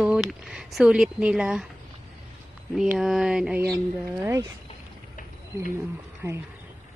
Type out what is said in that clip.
Sulit nila. Ayan, ayan guys. Ayan, oh, ayan.